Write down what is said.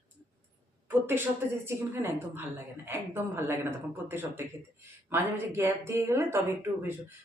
প্রত্যেক সপ্তাহে যদি চিকেন খাই না, একদম ভাল লাগে না, একদম ভাল লাগে না তখন প্রত্যেক সপ্তাহে খেতে। মাঝে মাঝে গ্যাপ দিয়ে গেলে তবে একটু বেশ।